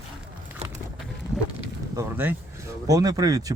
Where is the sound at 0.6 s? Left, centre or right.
Right.